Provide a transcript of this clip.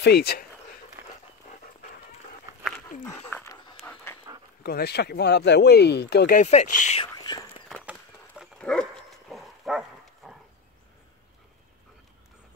Feet. Go on, let's chuck it right up there. Wee, go, go fetch.